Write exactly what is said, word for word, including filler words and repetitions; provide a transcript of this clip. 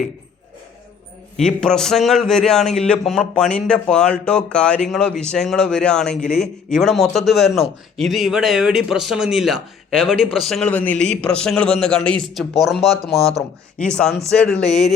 ഈ പ്രശ്നങ്ങൾ വരികയാണെങ്കിൽ, നമ്മൾ പണീന്റെ ഫാൾട്ടോ കാര്യങ്ങളോ വിഷയങ്ങളോ വരികയാണെങ്കിൽ ഇവിടെ മൊത്തത്തിൽ വരണം. ഇത് ഇവിടെ എവിടെ പ്രശ്നം വന്നില്ല, എവിടെ പ്രശ്നങ്ങൾ വന്നില്ല. ഈ പ്രശ്നങ്ങൾ വന്ന് കണ്ട ഈ പുറംഭാഗത്ത് മാത്രം, ഈ സൺസൈഡുള്ള ഏരിയ.